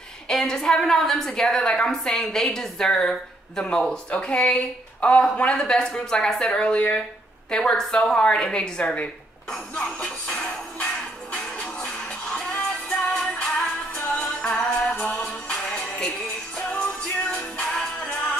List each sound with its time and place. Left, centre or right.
0.3 s a woman's voice: centre
9.5 s music: centre